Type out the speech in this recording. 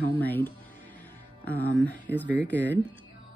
Homemade. It was very good.